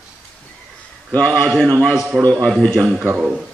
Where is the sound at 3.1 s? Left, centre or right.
Centre.